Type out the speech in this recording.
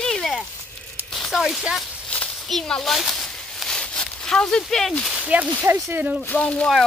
Hey there. Sorry, chap. Eating my lunch. How's it been? We haven't posted in a long while.